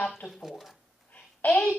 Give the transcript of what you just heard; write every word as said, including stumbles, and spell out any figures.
Chapter four. A.